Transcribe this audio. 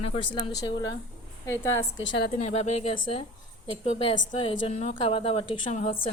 করছিলাম যে সেগুলো। এই তো আজকে সারাদিন এভাবেই গেছে, একটু ব্যস্ত, এই জন্য খাওয়া দাওয়া ঠিক সময় হচ্ছে।